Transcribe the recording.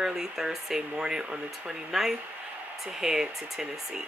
Early Thursday morning on the 29th to head to Tennessee.